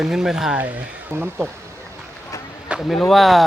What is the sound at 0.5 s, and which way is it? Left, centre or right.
Speech, right.